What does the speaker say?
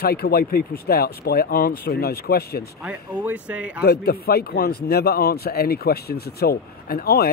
Take away people's doubts by answering those questions. I always say, the fake ones never answer any questions at all. And I